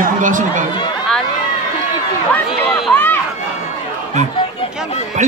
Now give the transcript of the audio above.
분도 하시니까. 아니. 네. 빨리.